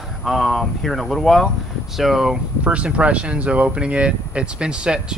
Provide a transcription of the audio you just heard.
here in a little while. So first impressions of opening it, it's been set to